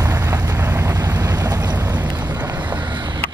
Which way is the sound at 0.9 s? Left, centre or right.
Right.